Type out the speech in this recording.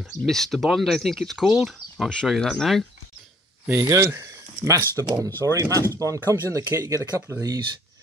Mr. Bond, I think it's called. I'll show you that now. There you go. Masterbond, sorry. Masterbond comes in the kit. You get a couple of these.